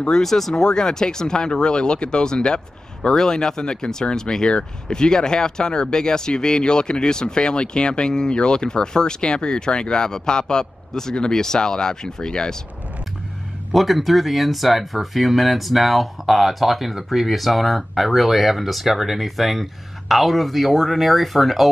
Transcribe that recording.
Bruises, and we're going to take some time to really look at those in depth, but really nothing that concerns me here. If you got a half ton or a big SUV and you're looking to do some family camping, you're looking for a first camper, you're trying to get out of a pop-up, this is going to be a solid option for you guys. Looking through the inside for a few minutes now, talking to the previous owner, I really haven't discovered anything out of the ordinary for an